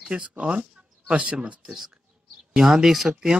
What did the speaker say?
मस्तिष्क और पश्च मस्तिष्क। यहाँ देख सकते हैं।